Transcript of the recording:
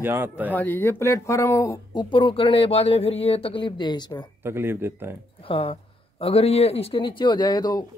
यहाँ आता है। हाँ जी, ये प्लेटफार्म ऊपर करने के बाद में फिर ये तकलीफ दे इसमें। तकलीफ देता है। हाँ, अगर ये इसके नीचे हो जाए तो।